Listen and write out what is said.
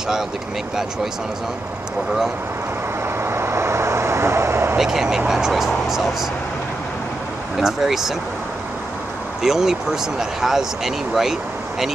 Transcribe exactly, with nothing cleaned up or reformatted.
Child that can make that choice on his own or her own? They can't make that choice for themselves. It's very simple. The only person that has any right, any